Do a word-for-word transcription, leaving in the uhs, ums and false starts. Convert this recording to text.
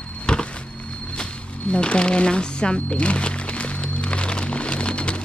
Lagayan ng something.